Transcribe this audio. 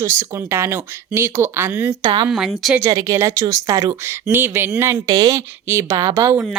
చూసుకుంటాను. నీకు అంతా మంచి జరిగేలా చూస్తారు. నీ వెన్నంటే ఈ బాబా.